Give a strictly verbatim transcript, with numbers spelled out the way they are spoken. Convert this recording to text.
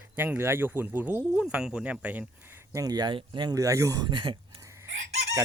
ยังเหลืออยู่ผุ่นผุ่นผุ่นฟังผุ่นเนี่ยไปเห็นยังเหลือยังเหลืออยู่นะ